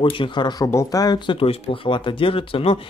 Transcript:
Очень хорошо болтаются, то есть плоховато держатся, но